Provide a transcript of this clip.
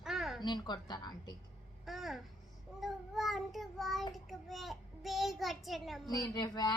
నేను కొడతాను ఆంటీకి. నువ్వు అంటే వాళ్ళకి బేగ వచ్చానమ్మా. నేను రేపు.